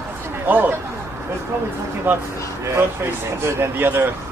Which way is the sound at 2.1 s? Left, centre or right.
Right.